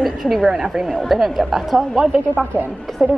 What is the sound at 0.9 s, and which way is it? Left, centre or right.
Speech, centre.